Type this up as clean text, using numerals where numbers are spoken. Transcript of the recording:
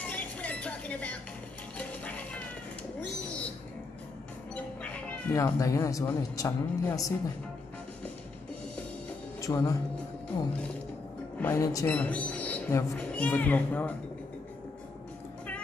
Bây giờ đẩy cái này xuống để chắn cái axit này. Chuồn thôi. Bay lên trên này để vượt ngục nha các bạn.